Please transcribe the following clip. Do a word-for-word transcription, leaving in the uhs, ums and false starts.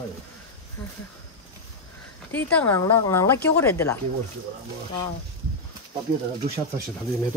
དེ ད ངང ལ ངང ལ སྐྱེ གོ རེད འདི ལ། སྐྱེ གོ སྐྱེ གོ ར མོ། 아. 빠삐 다 루샤 사시 다 메.